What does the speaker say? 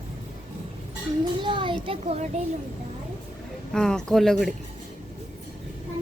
ఇందులో అయితే కోడలు ఉంటాయి. కోళ్ళగుడి.